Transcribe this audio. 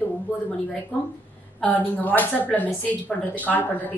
9 மணி வரைக்கும் நீங்கள் வாட்ஸ்அப்பில் மெசேஜ் பண்ணுறது, கால் பண்ணுறது.